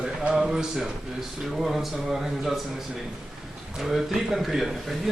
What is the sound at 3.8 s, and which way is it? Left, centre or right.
Speech, centre.